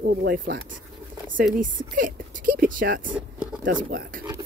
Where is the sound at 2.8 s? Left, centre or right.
Right.